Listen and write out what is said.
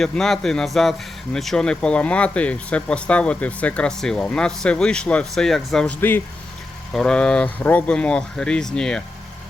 Єднати назад, нічого не поламати, все поставити, все красиво. У нас все вийшло, все як завжди. Робимо різні.